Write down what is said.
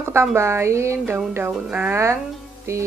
Aku tambahin daun-daunan di